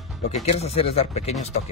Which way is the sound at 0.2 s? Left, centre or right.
Centre.